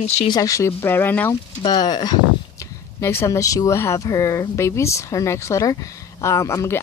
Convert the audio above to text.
She's actually bred right now, but next time that she will have her babies, her next litter, I'm